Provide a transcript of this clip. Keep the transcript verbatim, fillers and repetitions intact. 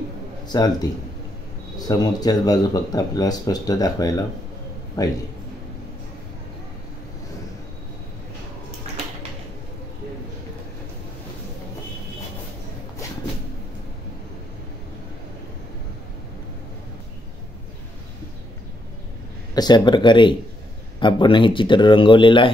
चालते. समोरच्याच बाजू फक्त आपल्याला स्पष्ट दाखवायला पाहिजे. अशा प्रकारे आपण हे चित्र रंगवलेलं आहे.